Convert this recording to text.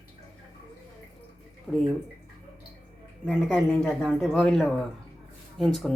ఇప్పుడు ఈ బెండకాయలు ఏం చేద్దామంటే ఓవెన్లో వేయించుకుందాం.